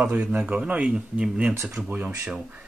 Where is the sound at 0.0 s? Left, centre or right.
Right.